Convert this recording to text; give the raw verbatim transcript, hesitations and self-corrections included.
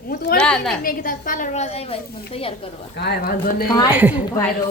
હું તો ઓળખી નહીં, મેં કીધું પાર્લર વાળા આવ્યા છે મને તૈયાર કરવા. કાંઈ વાંધો નહીં. ભાઈ.